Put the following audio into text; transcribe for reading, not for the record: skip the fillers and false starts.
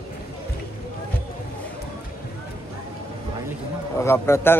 बघा प्रथम.